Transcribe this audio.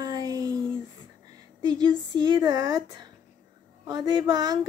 Guys, did you see that? O, diba? Ang